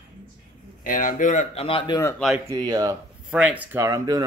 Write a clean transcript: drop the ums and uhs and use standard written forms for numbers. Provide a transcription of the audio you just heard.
And I'm doing it, I'm not doing it like the Frank's car. I'm doing